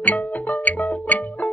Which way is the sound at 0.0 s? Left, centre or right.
Left.